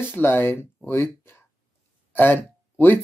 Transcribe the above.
Line with